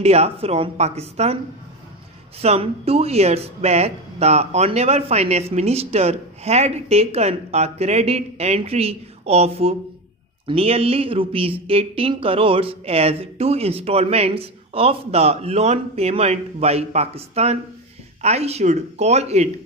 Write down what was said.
India from Pakistan. Some 2 years back, the Honorable Finance Minister had taken a credit entry of nearly rupees 18 crores as two installments of the loan payment by Pakistan. I should call it